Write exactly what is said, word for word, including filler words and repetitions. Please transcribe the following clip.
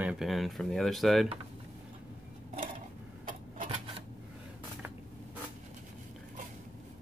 Clamp in from the other side.